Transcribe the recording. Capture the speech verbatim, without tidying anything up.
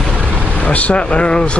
I sat there, I was